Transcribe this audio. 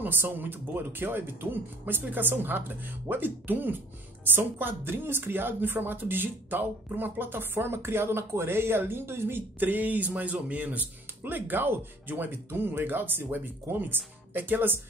Noção muito boa do que é o Webtoon, uma explicação rápida. O Webtoon são quadrinhos criados em formato digital por uma plataforma criada na Coreia ali em 2003, mais ou menos. O legal de um Webtoon, o legal desse webcomics, é que elas